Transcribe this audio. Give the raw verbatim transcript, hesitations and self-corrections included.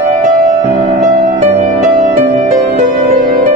(no speech)